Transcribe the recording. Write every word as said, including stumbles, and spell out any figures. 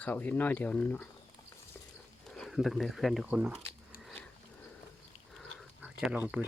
เขาเห็นน้อยเดียวนั่นเนาะ เบิ่งเด้อเพื่อนทุกคนเนาะ เราจะลองปืน